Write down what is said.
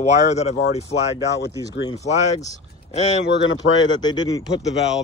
Wire that I've already flagged out with these green flags, and we're gonna pray that they didn't put the valve.